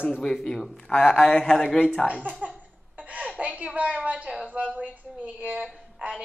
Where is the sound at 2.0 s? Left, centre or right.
Centre.